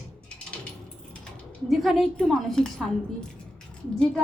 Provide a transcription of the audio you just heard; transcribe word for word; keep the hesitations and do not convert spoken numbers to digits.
যেখানে একটু মানসিক শান্তি, যেটা।